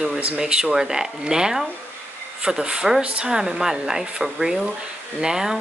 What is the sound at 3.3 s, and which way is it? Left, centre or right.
Speech, centre.